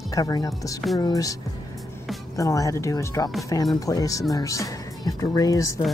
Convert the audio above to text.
Covering up the screws. Then all I had to do is drop the fan in place, and you have to raise the